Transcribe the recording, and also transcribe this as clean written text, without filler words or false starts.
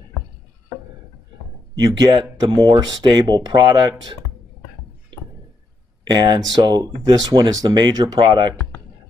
You get the more stable product. And so this one is the major product.